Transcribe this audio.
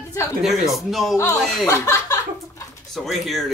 There is no way. So we're here.